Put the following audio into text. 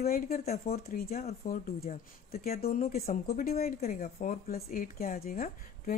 Divide करता है 4 3 जा और 4 2 जा, तो क्या दोनों के सम को भी डिवाइड करेगा? 4 + 8 क्या आ जाएगा?